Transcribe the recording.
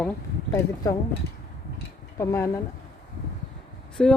82 ประมาณนั้น ซื้อ